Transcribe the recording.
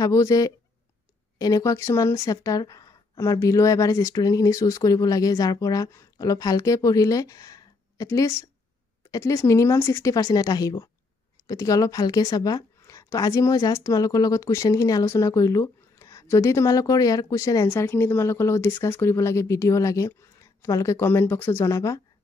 ভাবোঁ যে এনেকুৱা কিছুমান চেপ্টাৰ আমাৰ বিল' এভাৰেজ ষ্টুডেণ্টখিনি চুজ কৰিব লাগে, যাৰ পৰা অলপ ভালকৈ পঢ়িলে at least minimum 60% এটা আহিব। গতিকে অলপ ভালকৈ চাবা। তো আজি মই জাষ্ট তোমালোকৰ লগত কুৱেশ্যনখিনি আলোচনা কৰিলোঁ। যদি তোমালোকৰ ইয়াৰ কুৱেশ্যন এনচাৰখিনি তোমালোকৰ লগত ডিছকাছ কৰিব লাগে, ভিডিঅ' লাগে, তোমালোকে কমেণ্ট বক্সত জনাবা।